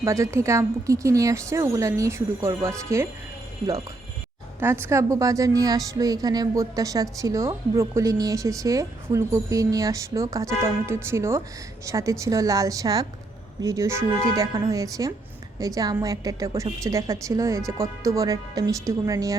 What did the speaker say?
বাজার থেকে আব্বু কী কী নিয়ে আসছে ওগুলো নিয়ে শুরু করবো আজকের ব্লগ। তো আজকে আব্বু বাজার নিয়ে আসলো, এখানে বোত্তা শাক ছিল, ব্রোকলি নিয়ে এসেছে, ফুলকপি নিয়ে আসলো, কাঁচা টমেটো ছিল, সাথে ছিল লাল শাক। ভিডিও শুরুতে দেখানো হয়েছে। এই যে আম্মু একটা একটা করে সব কিছু দেখাচ্ছিল। এই যে কত বড় একটা মিষ্টি কুমড়া নিয়ে।